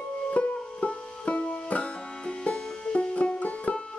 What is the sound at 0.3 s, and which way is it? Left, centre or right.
Music, left.